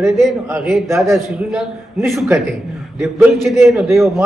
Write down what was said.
دی نو هغې دا دا څیزونه نشو کتی. د بل چې دی نو د یو.